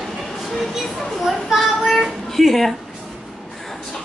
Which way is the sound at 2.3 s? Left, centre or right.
Centre.